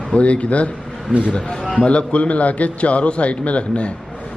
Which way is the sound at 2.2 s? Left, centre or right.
Left.